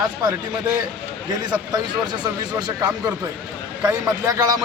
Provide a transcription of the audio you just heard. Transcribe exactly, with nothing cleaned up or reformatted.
आज पार्टीमध्ये गेली सत्तावीस वर्ष, सव्वीस वर्ष काम करतोय. काही मधल्या काळामध्ये.